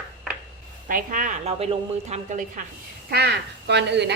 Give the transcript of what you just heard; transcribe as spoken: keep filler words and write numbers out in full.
ไปค่ะ เราไปลงมือทำกันเลยค่ะ ค่ะ ก่อนอื่น